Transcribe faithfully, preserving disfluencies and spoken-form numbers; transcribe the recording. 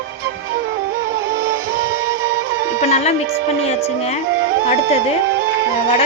இப்போ நல்லா மிக்ஸ் பண்ணியாச்சுங்க. அடுத்தது வடை.